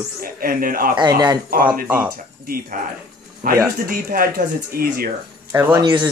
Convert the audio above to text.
And then up, and then up on the D-pad. I use the D-pad because it's easier. Evelyn uses